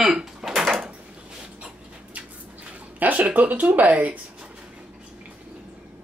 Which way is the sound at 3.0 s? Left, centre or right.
Right.